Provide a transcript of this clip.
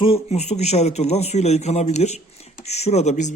Su musluk işareti olan suyla yıkanabilir. Şurada biz